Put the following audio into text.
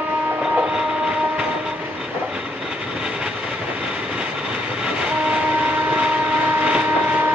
(no speech)